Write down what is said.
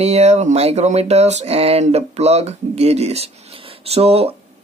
Micrometers and plug gauges. So